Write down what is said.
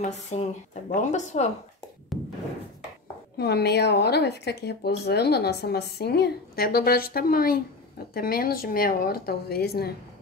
Massinha, tá bom, pessoal? Uma meia hora vai ficar aqui repousando a nossa massinha, até dobrar de tamanho. Até menos de meia hora, talvez, né?